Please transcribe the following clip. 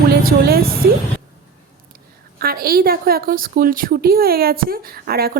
স্কুলে চলে এসেছি। আর এই দেখো এখন স্কুল ছুটি হয়ে গেছে, আর এখন।